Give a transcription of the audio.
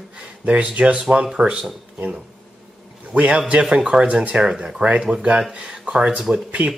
There's just one person, you know. We have different cards in tarot deck, right? We've got cards with people.